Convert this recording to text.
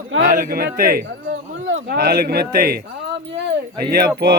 காலுக்கு மெத்தை. கல்லும் முள்ளும். காலுக்கு மெத்தை. சாமியே. ஐயப்போ.